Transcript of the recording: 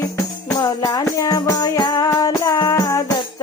मला न्यावयाला.